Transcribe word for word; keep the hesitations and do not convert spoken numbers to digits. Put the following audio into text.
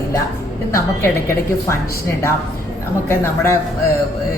ഇല്ല. ഇത് നമുക്ക് ഇടയ്ക്കിടയ്ക്ക് ഫങ്ഷൻ ഇടാം. നമുക്ക് നമ്മുടെ.